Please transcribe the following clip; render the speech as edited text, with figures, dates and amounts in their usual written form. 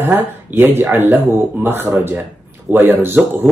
Yaj'al lahu makhraja wa yarzuqhu.